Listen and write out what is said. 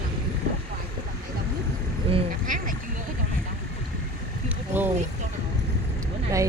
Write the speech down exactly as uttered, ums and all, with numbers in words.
Ừ. Cả tháng này chưa có chỗ này đâu. Chưa có Ồ. Đây.